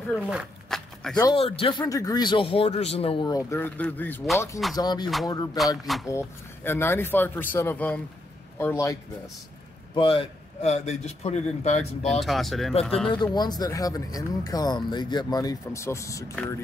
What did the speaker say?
Here and look. There are different degrees of hoarders in the world. There are these walking zombie hoarder bag people, and 95% of them are like this. But they just put it in bags and boxes. And toss it in. But then they're the ones that have an income. They get money from Social Security.